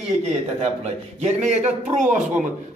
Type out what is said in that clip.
ییٚکیٛاہ ییٚتٮ۪تھ ایپلاے۔ ییٚلہِ مےٚ ییٚتٮ۪تھ پرٛو اوس گوٚمُت۔